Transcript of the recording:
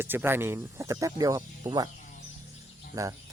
70 ไร่นี้น่าจะแป๊บเดียวครับผมว่า นะ